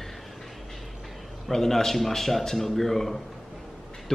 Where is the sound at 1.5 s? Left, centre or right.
Centre.